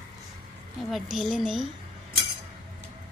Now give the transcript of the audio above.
এবার ঢেলে নেই।